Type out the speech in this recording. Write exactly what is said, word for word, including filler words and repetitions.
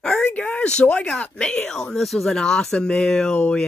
Alright guys, so I got mail, and this was an awesome mail.